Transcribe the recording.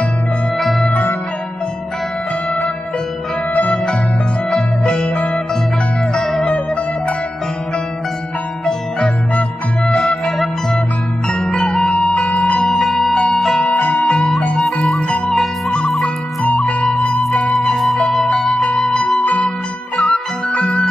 (no speech)